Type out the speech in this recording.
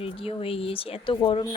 Radio হয়ে গিয়েছি। এত গরম।